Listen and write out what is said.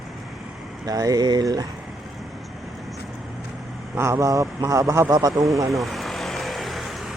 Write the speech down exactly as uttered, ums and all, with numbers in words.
Dahil mahaba mahaba-haba pa tong ano.